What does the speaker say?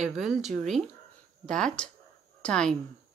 Evil during that time.